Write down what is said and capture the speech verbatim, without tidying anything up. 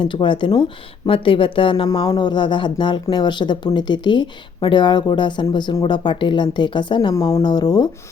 ಹಂಚ್ಕೊಳತ್ತೀನು. ಮತ್ತು ಇವತ್ತು ನಮ್ಮ ಮಾವನವ್ರದಾದ ಹದಿನಾಲ್ಕನೇ ವರ್ಷದ ಪುಣ್ಯತಿಥಿ, ಮಡಿವಾಳಗೌಡ ಸಣ್ಣ ಬಸವನಗೌಡ ಪಾಟೀಲ್ ಅಂತ ಕಸ ನಮ್ಮ ಮಾವನವರು.